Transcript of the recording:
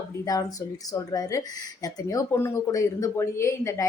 அப்படிதான்னு சொல்லிட்டு சொல்கிறாரு. எத்தனையோ பொண்ணுங்க கூட இருந்த போலயே இந்த.